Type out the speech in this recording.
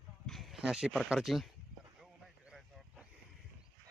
अशी प्रकारची.